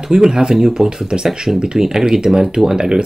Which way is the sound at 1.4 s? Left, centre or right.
Centre.